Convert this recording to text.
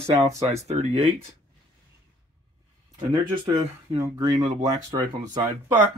South, size 38. And they're just a, you know, green with a black stripe on the side. But